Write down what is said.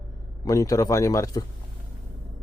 Monitorowanie martwych.